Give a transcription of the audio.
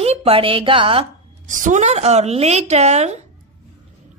ही पड़ेगा, सूनर और लेटर।